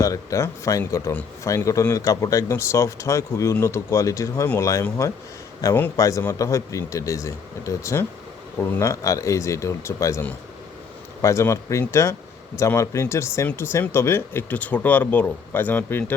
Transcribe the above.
আরেকটা fine cotton. Fine কটনের কাপড়টা একদম সফট হয়, খুবই উন্নত কোয়ালিটির হয়, মোলায়েম হয় এবং পায়জামাটা হয় প্রিন্টেড। এই যে এটা হচ্ছে ওড়না, আর এই যে এটা হচ্ছে পায়জামা। পায়জামার প্রিন্টটা জামার প্রিন্টের same to same, তবে একটু ছোট আর বড়। পায়জামার প্রিন্টটা।